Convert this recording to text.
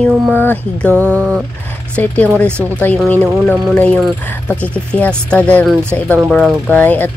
Mahiga. So ito yung resulta, yung inuuna mo na yung pakikifiesta din sa ibang barangay at